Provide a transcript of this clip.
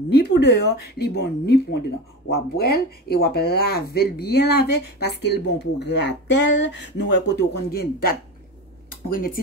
Ni pou deyò, li bon ni pou andedan. W ap bwè l e w ap lave l byen lave, paske l bon pou gratèl. Nou wè kote ou konn gen dat, ou konn gen ti.